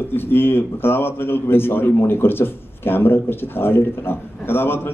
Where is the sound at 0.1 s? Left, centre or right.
Left.